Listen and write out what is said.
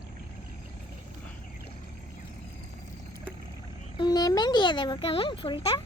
নেমে দিয়ে দেবো কেমন ফুলটা।